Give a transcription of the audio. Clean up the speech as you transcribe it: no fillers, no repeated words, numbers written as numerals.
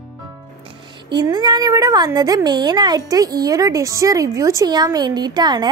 ഇന്ന് ഞാനിവിടെ വന്നത് മെയിനായിട്ട് ഈ ഒരു ഡിഷ് റിവ്യൂ ചെയ്യാൻ വേണ്ടിയിട്ടാണ്.